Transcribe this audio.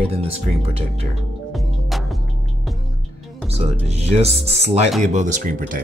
Than the screen protector. So just slightly above the screen protector.